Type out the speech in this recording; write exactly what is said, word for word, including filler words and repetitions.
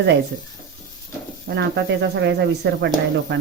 जायचं, पण आता त्याचा सगळ्याचा विसर पडला आहे लोकांना.